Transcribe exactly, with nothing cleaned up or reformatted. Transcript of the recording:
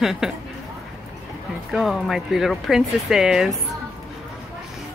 There you go, my three little princesses.